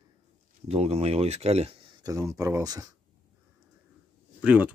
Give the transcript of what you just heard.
Долго мы его искали, когда он порвался. Привод.